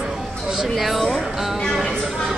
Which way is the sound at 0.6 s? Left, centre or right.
Centre.